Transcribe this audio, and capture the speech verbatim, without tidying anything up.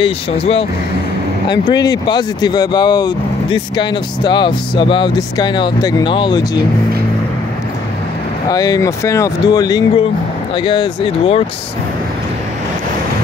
Well, I'm pretty positive about this kind of stuff, about this kind of technology. I'm a fan of Duolingo. I guess it works.